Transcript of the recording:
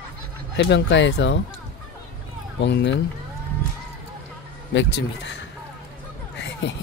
해변가에서 먹는 맥주입니다.